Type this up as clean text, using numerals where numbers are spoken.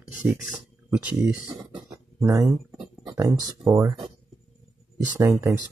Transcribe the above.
6, which is 9 times 4 is 9 times